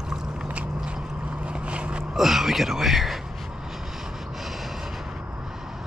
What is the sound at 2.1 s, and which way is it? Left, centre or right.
Speech, centre.